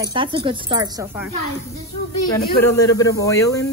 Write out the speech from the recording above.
That's a good start so far. Guys, this will be We're gonna put a little bit of oil in.